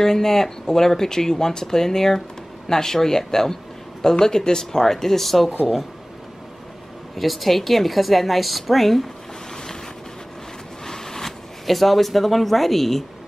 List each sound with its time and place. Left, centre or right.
0.0 s speech: centre
7.2 s a woman's voice: centre
10.9 s a sound: centre
11.6 s a woman's voice: centre